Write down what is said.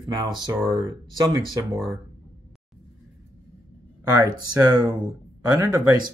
mouse or something similar. Alright, so under device